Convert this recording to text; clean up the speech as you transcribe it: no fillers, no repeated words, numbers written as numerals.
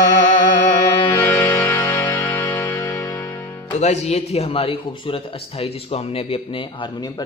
तो गाइज ये थी हमारी खूबसूरत अस्थाई जिसको हमने अभी अपने हारमोनियम पर।